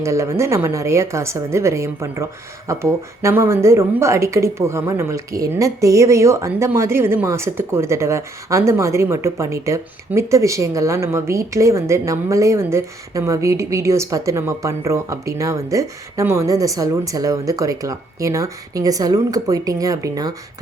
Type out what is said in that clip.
வந்து நம்ம நிறைய காசை வந்து விரயம் பண்ணுறோம். அப்போது நம்ம வந்து ரொம்ப அடிக்கடி போகாமல் நம்மளுக்கு என்ன தேவையோ அந்த மாதிரி வந்து மாதத்துக்கு ஒரு தடவை அந்த மாதிரி மட்டும் பண்ணிவிட்டு மித்த விஷயங்கள்லாம் நம்ம வீட்டிலே வந்து நம்மளே வந்து நம்ம வீடியோஸ் பார்த்து நம்ம பண்ணுறோம் அப்படின்னா வந்து நம்ம வந்து அந்த சலூன் செலவை வந்து குறைக்கலாம். ஏன்னா நீங்கள் சலூனுக்கு போயிட்டீங்க அப்படின்னா.